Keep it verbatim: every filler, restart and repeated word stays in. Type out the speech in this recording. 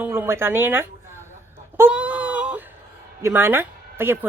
ลงไปตอนนี้นะ ปุ้ม เดี๋ยวมานะ ไปเก็บขวด